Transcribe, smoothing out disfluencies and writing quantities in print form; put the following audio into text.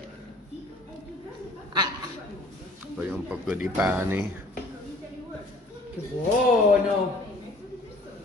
Poi un poco di pane. Che buono!